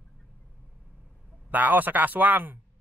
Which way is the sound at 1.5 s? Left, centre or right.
Right.